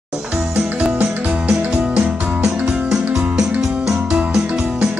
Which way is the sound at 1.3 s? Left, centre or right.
Right.